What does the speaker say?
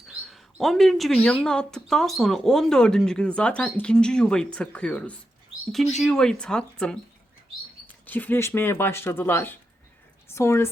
11. gün yanına attıktan sonra 14. gün zaten ikinci yuvayı takıyoruz. İkinci yuvayı taktım. Çiftleşmeye başladılar. Sonrasında